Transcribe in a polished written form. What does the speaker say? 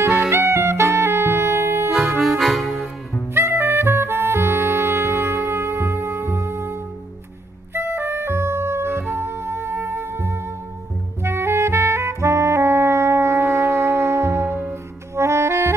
(no speech)